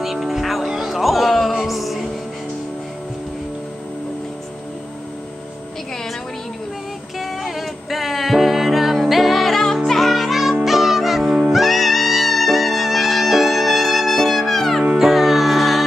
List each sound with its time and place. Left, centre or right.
0.0 s music: centre
7.2 s music: centre